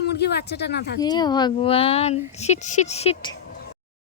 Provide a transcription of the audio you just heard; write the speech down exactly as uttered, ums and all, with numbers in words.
মুরগির বাচ্চাটা না থাকে। হে ভগবান, sheet sheet sheet.